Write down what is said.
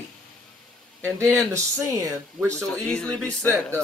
And then the sin which so easily beset us.